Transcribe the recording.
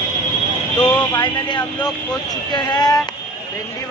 तो फाइनली हम लोग पहुंच चुके हैं भेंडी।